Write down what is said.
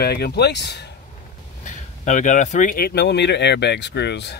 Bag in place. Now we got our three 8mm airbag screws.